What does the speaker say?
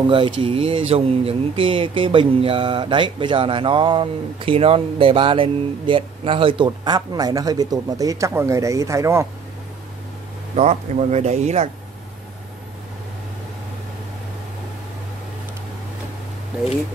Người chỉ dùng những cái bình đấy, bây giờ là nó khi nó đề ba lên điện nó hơi tụt áp này, nó hơi bị tụt một tí, chắc mọi người để ý thấy đúng không? Đó thì mọi người để ý là để ý.